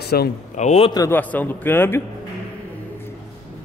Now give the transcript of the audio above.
A outra doação do câmbio.